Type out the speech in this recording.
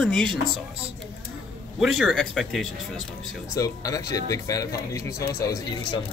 Polynesian sauce. What is your expectations for this one, Vassili? So I'm actually a big fan of Polynesian sauce. I was eating some